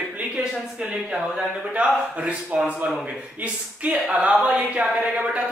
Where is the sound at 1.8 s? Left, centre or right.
Right.